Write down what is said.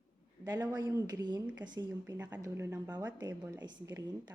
Dalawa yung green kasi yung pinakadulo ng bawat table is green.